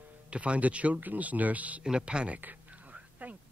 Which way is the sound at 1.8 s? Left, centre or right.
Right.